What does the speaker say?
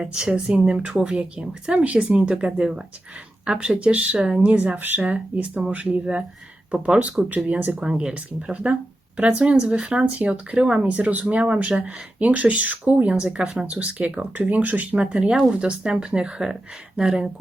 Z innym człowiekiem, chcemy się z nim dogadywać, a przecież nie zawsze jest to możliwe po polsku czy w języku angielskim, prawda? Pracując we Francji odkryłam i zrozumiałam, że większość szkół języka francuskiego, czy większość materiałów dostępnych na rynku.